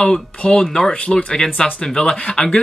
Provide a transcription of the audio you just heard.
How poor Norwich looked against Aston Villa. I'm going